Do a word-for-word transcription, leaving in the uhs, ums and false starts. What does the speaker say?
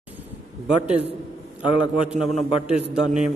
What is, अगला question अपना, what is the name?